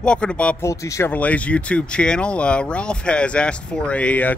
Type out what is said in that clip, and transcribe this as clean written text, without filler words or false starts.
Welcome to Bob Pulte Chevrolet's YouTube channel. Ralph has asked for a